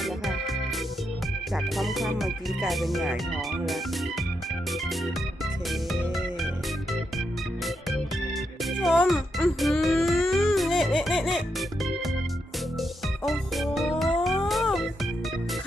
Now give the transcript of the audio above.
แล้วค่ะ จากคว่ำๆเมื่อกี้กลายเป็นหงายท้องแล้ว โอเค ชม อือหือนี่นี่นี่นี่ โอ้โห